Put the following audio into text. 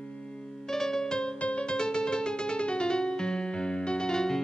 (no speech)